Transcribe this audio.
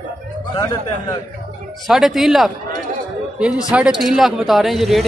3.5 लाख। 3.5 लाख। ये जी 3.5 लाख बता रहे हैं ये रेट।